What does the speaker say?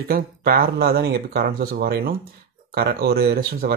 பேரலாக தான் நீங்கள் இப்போ கரண்ட் சோர்ஸ் வரையணும். ஒரு ரெசிஸ்டன்ஸை.